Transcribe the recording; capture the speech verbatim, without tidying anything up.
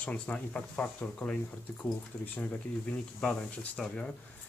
Patrząc na impact factor kolejnych artykułów, w których się jakieś wyniki badań przedstawia.